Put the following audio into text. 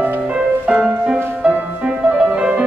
(no speech)